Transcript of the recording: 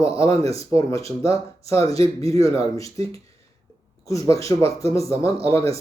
Alanyaspor maçında sadece biri önermiştik. Kuş bakışı baktığımız zaman Alanya